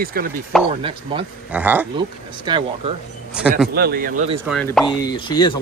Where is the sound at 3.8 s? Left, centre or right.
Right.